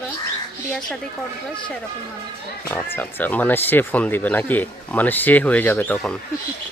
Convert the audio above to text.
বিয়ে শাদী করবে সেরকম মানুষ। আচ্ছা আচ্ছা, মানে সে ফোন দিবে নাকি? মানে সে হয়ে যাবে তখন।